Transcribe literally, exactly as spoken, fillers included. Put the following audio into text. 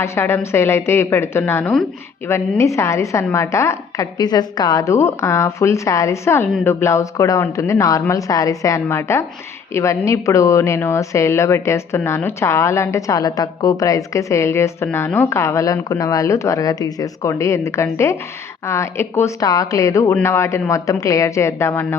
ఆషాఢం sale అయితే పెడుతున్నాను. ఇవన్నీ శారీస్ అనమాట, కట్ పీసెస్ కాదు, full saris and blouse కూడా ఉంటుంది. నార్మల్ శారీసే అనమాట. ఇవన్నీ ఇప్పుడు నేను సేల్లో పెట్టేస్తున్నాను. చాలా అంటే చాలా తక్కువ ప్రైస్కే సేల్ చేస్తున్నాను. కావాలనుకున్న వాళ్ళు త్వరగా తీసేసుకోండి, ఎందుకంటే ఎక్కువ స్టాక్ లేదు. ఉన్న వాటిని మొత్తం క్లియర్ చేద్దామన్న.